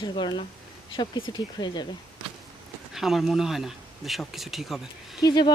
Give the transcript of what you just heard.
করো না, সব কিছু ঠিক হয়ে যাবে। আমার মনে হয় না যে সব কিছু ঠিক হবে। কি যে।